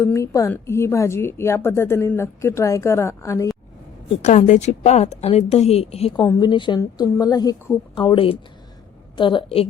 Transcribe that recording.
तुम्ही पण ही भाजी या पद्धतीने नक्की ट्राय करा आणि कांद्याची पात आणि दही हे कॉम्बिनेशन तुम्हालाही खूप आवडेल. तर एक.